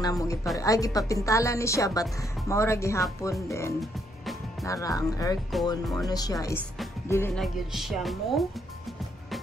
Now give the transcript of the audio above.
Namo gipare ay gipapintala ni siya, but maura gihapon din nara ang aircon mo na siya is dili na gyud siya mo.